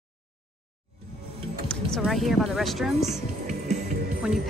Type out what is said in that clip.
So right here by the restrooms, when you